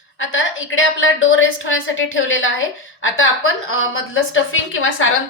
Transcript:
आता इकडे आपला डो रेस्ट होण्यासाठी ठेवलेला आहे. आता आपण मधलं स्टफिंग किंवा सारण.